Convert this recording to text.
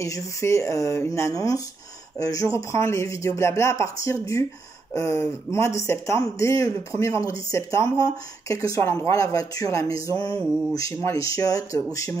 Et je vous fais une annonce. Je reprends les vidéos blabla à partir du mois de septembre, dès le premier vendredi de septembre, quel que soit l'endroit, la voiture, la maison, ou chez moi les chiottes, ou chez